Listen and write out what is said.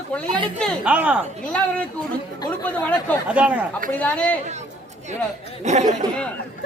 கொள்ளையடித்து ஆமா. இல்லாதவர்களுக்கு கொடுப்பது வழக்கம். அதானங்க. அப்படிதானே?